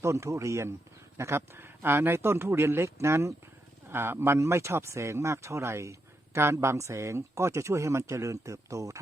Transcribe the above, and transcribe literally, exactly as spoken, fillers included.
ต้นทุเรียนนะครับ ในต้นทุเรียนเล็กนั้น มันไม่ชอบแสงมากเท่าไหร่ การบังแสงก็จะช่วยให้มันเจริญเติบโต